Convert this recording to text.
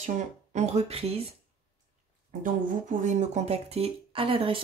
Ont reprise. Donc vous pouvez me contacter à l'adresse.